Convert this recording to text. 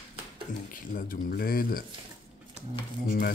Donc la Doomblade, ma